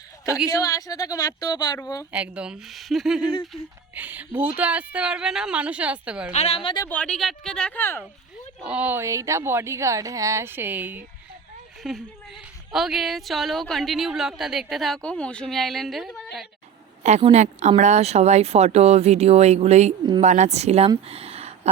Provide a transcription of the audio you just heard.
তো কিছু কেউ আসলে তাকে মারতেও পারবো। একদম, ভূতও আসতে পারবে না, মানুষও আসতে পারবে না। আর আমাদের বডিগার্ডকে দেখাও। ও, এইটা বডিগার্ড, হ্যাঁ সেই। ওকে, চলো কন্টিনিউ ব্লগটা দেখতে থাকো মৌসুমি আইল্যান্ডে। এখন আমরা সবাই ফটো ভিডিও এইগুলোই বানাচ্ছিলাম।